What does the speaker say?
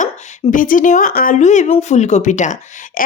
ভেজে নেওয়া আলু এবং ফুলকপিটা।